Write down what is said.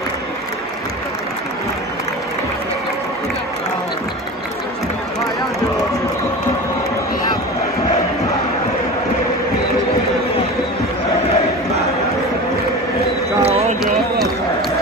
Vai Angelo! Ciao Angelo, alla prossima!